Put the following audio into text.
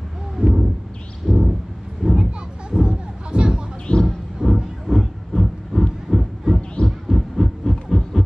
好像我好像。